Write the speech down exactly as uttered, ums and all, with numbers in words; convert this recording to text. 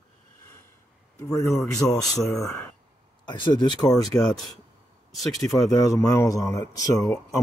The regular exhaust there. I said this car's got sixty-five thousand miles on it, so I'm